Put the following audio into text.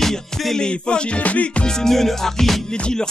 Téléphone chez les flics, puis c'est neuneu Harry. Les dealers.